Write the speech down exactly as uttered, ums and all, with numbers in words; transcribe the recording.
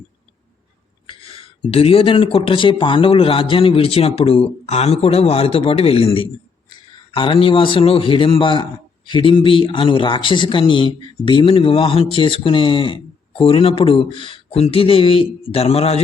దుర్యోధనుని కుట్రచే పాండవులు రాజ్యాన్ని విడిచినప్పుడు ఆమె కూడా వారితో పాటు వెళ్ళింది. అరణ్యవాసంలో హిడింబ హిడింబి అను రాక్షసి కన్య భీముని వివాహం చేసుకునే కోరినప్పుడు కుంతీదేవి ధర్మరాజు.